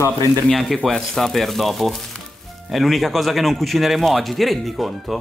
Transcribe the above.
A prendermi anche questa per dopo. È l'unica cosa che non cucineremo oggi, ti rendi conto?